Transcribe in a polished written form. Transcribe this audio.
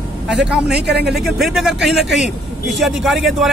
ऐसे काम नहीं करेंगे। लेकिन फिर भी अगर कहीं ना कहीं किसी अधिकारी के द्वारा।